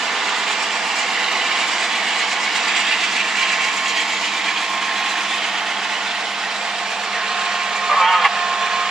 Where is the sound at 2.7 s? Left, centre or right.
Centre.